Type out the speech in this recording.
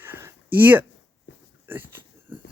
І